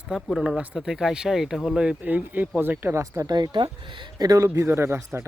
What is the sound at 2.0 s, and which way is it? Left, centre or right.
Speech, right.